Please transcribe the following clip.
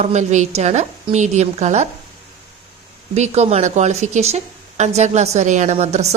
Normal weight ആണ്, medium colour, BCom ആണ് qualification. അഞ്ചാം ക്ലാസ് വരെയാണ് മദ്രസ.